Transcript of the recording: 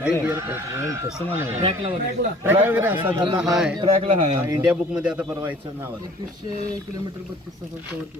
तसं नाही. ट्रॅक वगैरे असतात आता हाय. ट्रॅकला आहे. इंडिया बुक मध्ये आता परवा याचं नाव आलं. 2100 किलोमीटर 32 तासात कव्हर.